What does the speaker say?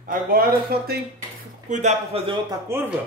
Agora só tem que cuidar para fazer outra curva.